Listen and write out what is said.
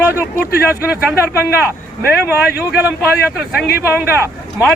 రోజు పూర్తి చేసుకున్న సందర్భంగా మేము ఆ యువగళం పాదయాత్ర సంఘీభావంగా.